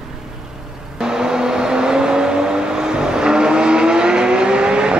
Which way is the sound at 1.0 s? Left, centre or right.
Right.